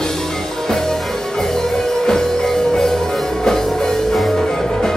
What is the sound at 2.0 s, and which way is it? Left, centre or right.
Music, centre.